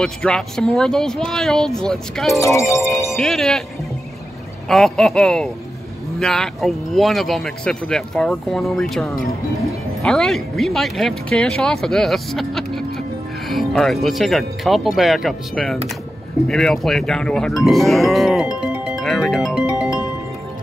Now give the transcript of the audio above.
Let's drop some more of those wilds. Let's go. Hit it. Oh, not a one of them except for that far corner return. All right, we might have to cash off of this. All right, let's take a couple backup spins. Maybe I'll play it down to 106. There we go.